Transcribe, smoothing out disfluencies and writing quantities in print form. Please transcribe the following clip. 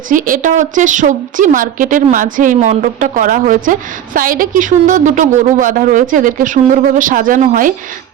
এটা হচ্ছে সবজি মার্কেটের মাঝে এই মণ্ডপটা করা হয়েছে। সাইডে কি সুন্দর দুটো গরু বাঁধা রয়েছে, এদেরকে সুন্দরভাবে সাজানো হয়।